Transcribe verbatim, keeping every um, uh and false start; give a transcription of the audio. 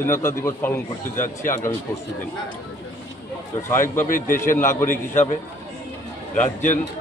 স্বাধীনতা দিবস পালন করতে যাচ্ছি আগামী পরশু দিন। তো স্বাভাবিকভাবেই দেশের নাগরিক হিসাবে, রাজ্যের।